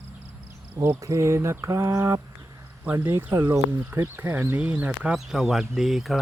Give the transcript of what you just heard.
โอเคนะครับ วันนี้ก็ลงคลิปแค่นี้นะครับ สวัสดีครับ